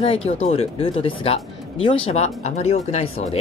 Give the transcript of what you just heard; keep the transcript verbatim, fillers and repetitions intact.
駅を通るルートですが、利用者はあまり多くないそうで。